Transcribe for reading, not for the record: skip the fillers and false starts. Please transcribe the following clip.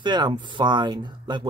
I'm fine. Like.